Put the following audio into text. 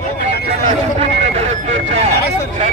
त्यांना शिकून दिलं भारत मोर्चा.